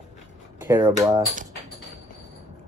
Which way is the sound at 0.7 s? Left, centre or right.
Centre.